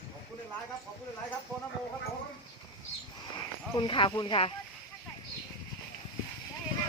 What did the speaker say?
ขอบคุณหลายๆครับ ขอบคุณหลายๆครับพ่อนโมครับผม คุณค่ะคุณค่ะ